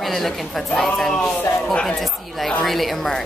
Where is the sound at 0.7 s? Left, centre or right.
Centre.